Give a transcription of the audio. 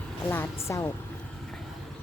ตลาดเช้า